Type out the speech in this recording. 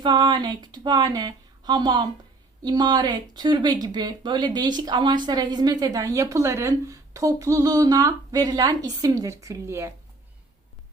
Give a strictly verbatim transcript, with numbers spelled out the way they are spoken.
Şifahane, kütüphane, hamam, imaret, türbe gibi böyle değişik amaçlara hizmet eden yapıların topluluğuna verilen isimdir külliye.